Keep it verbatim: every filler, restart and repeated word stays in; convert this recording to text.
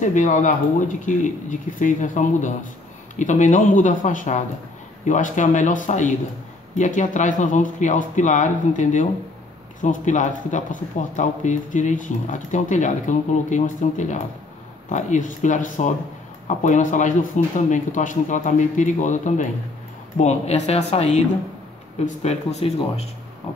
Perceber lá da rua de que, de que fez essa mudança. E também não muda a fachada. Eu acho que é a melhor saída. E aqui atrás nós vamos criar os pilares, entendeu? Que são os pilares que dá para suportar o peso direitinho. Aqui tem um telhado que eu não coloquei, mas tem um telhado, tá? E esses pilares sobem, apoiando essa laje do fundo também, que eu tô achando que ela tá meio perigosa também. Bom, essa é a saída. Eu espero que vocês gostem.